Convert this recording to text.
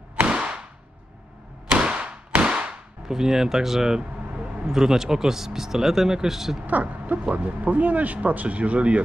Powinienem także wyrównać oko z pistoletem jakoś, czy... Tak, dokładnie. Powinieneś patrzeć, jeżeli jest.